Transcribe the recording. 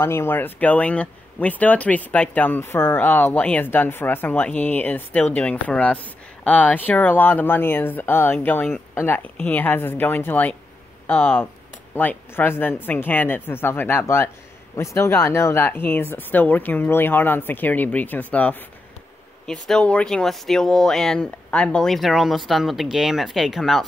Money and where it's going, we still have to respect him for what he has done for us and what he is still doing for us. Sure, a lot of the money is going that he has is going to like presidents and candidates and stuff like that, but we still gotta know that he's still working really hard on Security Breach and stuff. He's still working with Steel Wool, and I believe they're almost done with the game. It's gonna come out.